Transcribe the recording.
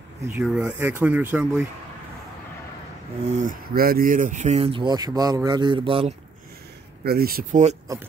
Here's your air cleaner assembly, radiator, fans, washer bottle, radiator bottle, ready support, upper.